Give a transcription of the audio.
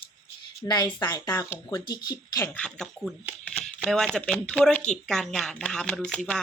ในสายตาของคนที่คิดแข่งขันกับคุณ ไม่ว่าจะเป็นธุรกิจการงานนะคะ มาดูซิว่า